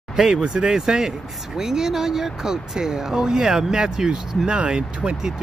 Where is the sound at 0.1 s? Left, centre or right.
Centre.